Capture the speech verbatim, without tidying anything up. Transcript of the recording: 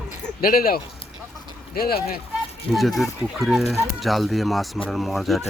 ঢেলে দাও, ঢেলে দাও, হ্যাঁ। নিজেদের পুকুরে জাল দিয়ে মাছ মারার মজাটা।